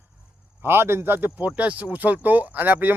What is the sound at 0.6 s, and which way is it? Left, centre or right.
Speech, right.